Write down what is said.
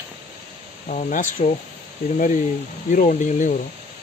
Maestro, இது மாதிரி hero வண்டிகள்லேயும் வரும்.